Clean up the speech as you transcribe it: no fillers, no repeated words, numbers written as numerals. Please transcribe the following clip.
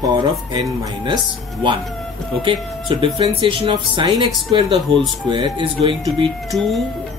Power of n minus 1. Okay, so differentiation of sin x square the whole square is going to be 2.